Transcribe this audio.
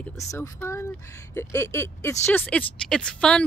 It was so fun. It's fun.